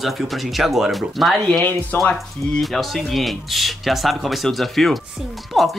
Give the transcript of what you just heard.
Desafio pra gente agora, bro. Mariene, estão aqui. E é o seguinte, já sabe qual vai ser o desafio? Sim. Pô,